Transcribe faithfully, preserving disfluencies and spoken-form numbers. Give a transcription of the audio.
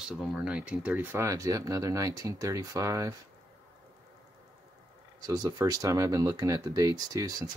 Most of them are nineteen thirty-fives. Yep, another nineteen thirty-five. So it's the first time I've been looking at the dates too since